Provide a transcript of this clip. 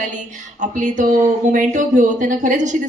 आपली तो मोमेंटो घेवन तेन्ना खरेंच अशें.